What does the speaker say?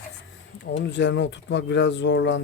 Onun üzerine oturtmak biraz zorlandı.